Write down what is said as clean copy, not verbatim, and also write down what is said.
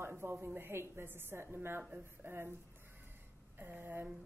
Involving the heat, there's a certain amount of